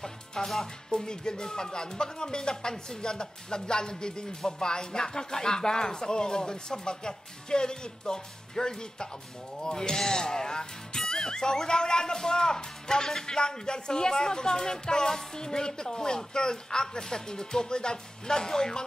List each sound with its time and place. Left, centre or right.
0.0 s speech: centre